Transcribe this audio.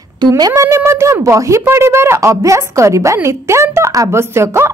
ତୁମେମାନେ ମଧ୍ୟ ବହି ପଢ଼ିବାର ଅଭ୍ୟାସ କରିବା ନିତାନ୍ତ ଆବଶ୍ୟକ।